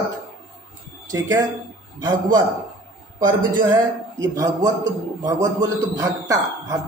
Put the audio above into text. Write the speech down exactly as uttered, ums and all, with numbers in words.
ठीक है, भगवत पर्व जो है ये भगवत, भगवत बोले तो भक्ता, भक्त।